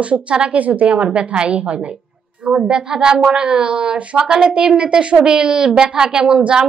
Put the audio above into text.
ওষুধ ছাড়া কিছুতেই আমার ব্যথা হয় নাই। আমার ব্যথাটা মনে সকালে তো এমনিতে শরীর ব্যথা কেমন জাম।